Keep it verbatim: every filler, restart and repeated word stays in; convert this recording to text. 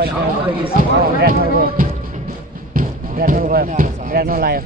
ड्र्यागनल गयो, ड्र्यागनल गयो, ड्र्यागनल आयो।